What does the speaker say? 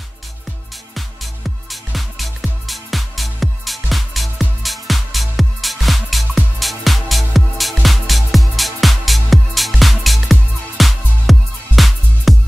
(no speech)